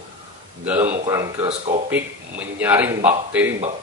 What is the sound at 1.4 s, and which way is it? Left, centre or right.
Speech, right.